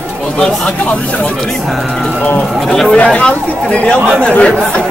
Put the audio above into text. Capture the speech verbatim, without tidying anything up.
Han kan aldrig känna sig trygg. Jo, jag är alltid trygg.